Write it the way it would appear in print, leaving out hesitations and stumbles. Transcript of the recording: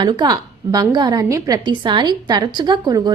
కనుక బంగారాన్ని ప్రతిసారి తరచుగా కొనుగోలు.